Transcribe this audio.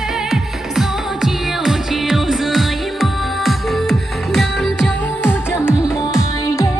Gió chiều chiều rơi mát, đàn trâu chậm ngoài.